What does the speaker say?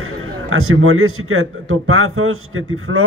Ας συμβολίσει και το πάθος και τη φλόγα.